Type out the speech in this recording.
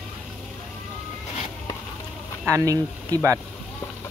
An ninhกี่บาท